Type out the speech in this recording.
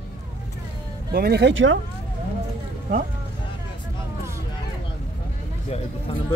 با منی خیلی کیا؟ ها؟